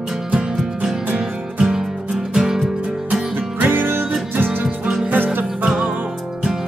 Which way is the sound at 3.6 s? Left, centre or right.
Right.